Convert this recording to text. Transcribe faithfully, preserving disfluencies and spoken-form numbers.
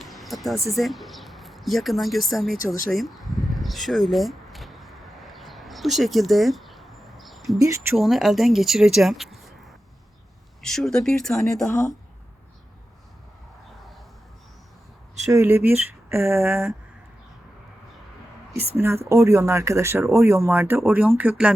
Hatta size yakından göstermeye çalışayım. Şöyle bu şekilde birçoğunu elden geçireceğim. Şurada bir tane daha şöyle bir e, ismini Orion arkadaşlar. Orion vardı. Orion köklenmiş.